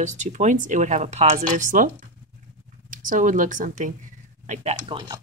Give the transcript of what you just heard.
Those 2 points, it would have a positive slope. So it would look something like that going up.